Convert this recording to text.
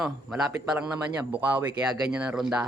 Malapit pa lang naman yan, Bocaue, kaya ganyan ang rondahan.